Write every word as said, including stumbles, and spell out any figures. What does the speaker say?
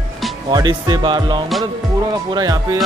Audius से बारलोंग, मतलब पूरा का पूरा यहाँ पे।